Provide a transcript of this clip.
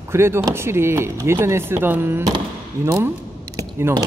그래도 확실히 예전에 쓰던 이놈, 이놈.